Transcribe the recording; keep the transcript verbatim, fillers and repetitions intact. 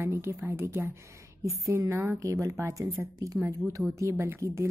के फायदे क्या हैं? इससे न केवल पाचन शक्ति मजबूत होती है बल्कि दिल।